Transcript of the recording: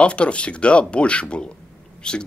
Авторов всегда больше было. Всегда.